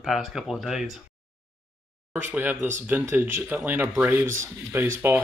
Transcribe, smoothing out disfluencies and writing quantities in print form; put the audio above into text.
Past couple of days. First, we have this vintage Atlanta Braves baseball.